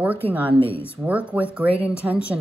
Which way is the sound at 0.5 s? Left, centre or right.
Right.